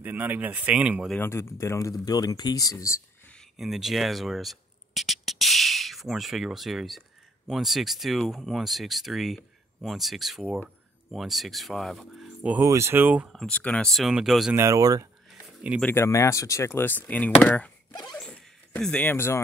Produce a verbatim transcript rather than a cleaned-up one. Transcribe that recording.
They're not even a thing anymore. They don't do they don't do the building pieces in the Jazwares. Four inch figural series. one six two, one six three, one six four, one six five. Well, who is who? I'm just gonna assume it goes in that order. Anybody got a master checklist anywhere? This is the Amazon.